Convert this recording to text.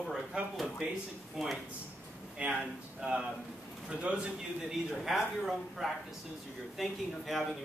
Over a couple of basic points, and for those of you that either have your own practices or you're thinking of having your